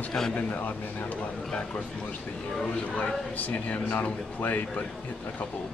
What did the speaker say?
He's kind of been the odd man out a lot in the backcourt for most of the year. What was it like seeing him not only play, but hit a couple